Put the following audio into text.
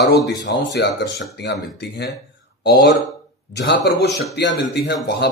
चारों दिशाओं से आकर शक्तियां मिलती हैं और जहां पर वो शक्तियां मिलती हैं वहां।